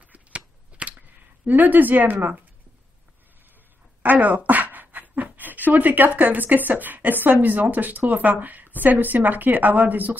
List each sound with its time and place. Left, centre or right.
0.1 s a sound: right
1.5 s a woman's voice: right
4.0 s a woman's voice: right